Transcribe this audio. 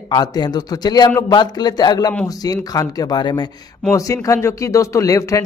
आते हैं दोस्तों। चलिए हम लोग बात कर लेते हैं अगला मोहसिन खान के बारे में। मोहसिन खान जो कि दोस्तों लेफ्ट हैंड।